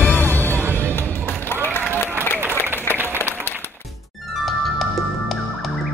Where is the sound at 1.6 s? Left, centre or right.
Left.